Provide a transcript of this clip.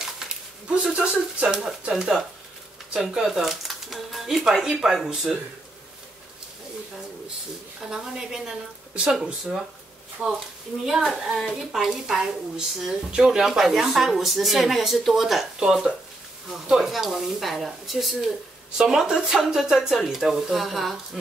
不是，这是整的，整个的，100、150。 150啊，然后那边的呢？剩50啊。哦，你要100、150，就250。 250，所以那个是多的。多的。哦，对。这样我明白了，就是什么都称着在这里的，我都。好好。